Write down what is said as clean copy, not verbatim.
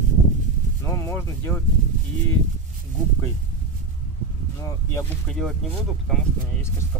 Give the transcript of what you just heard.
Но можно делать и губкой. Но я губкой делать не буду, потому что у меня есть.